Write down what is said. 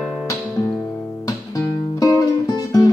(no speech)